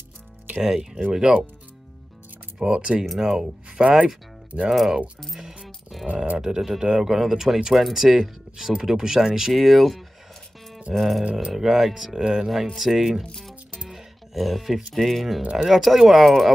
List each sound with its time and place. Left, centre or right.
0.6 s speech: centre
2.6 s speech: right
4.6 s speech: centre
5.4 s music: right
6.3 s speech: centre
13.8 s music: centre
15.0 s speech: centre